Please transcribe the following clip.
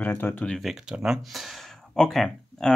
To je tudi vektor. Ne? Ok.